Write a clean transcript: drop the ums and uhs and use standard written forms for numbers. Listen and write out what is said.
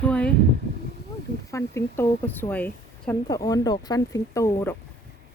สวย โอ้ยดูฟันสิงโตก็สวย ฉันก็ออนดอกฟันสิงโตดอก